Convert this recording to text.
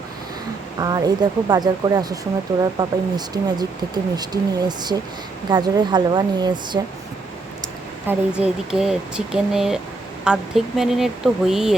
আর এই দেখো বাজার করে আসার সময় তোরার পাপাই মিষ্টি ম্যাজিক থেকে মিষ্টি নিয়ে এসছে, গাজরের হালুয়া নিয়ে এসছে। আর এই যে এদিকে চিকেনের অর্ধেক ম্যারিনেট তো হয়েই।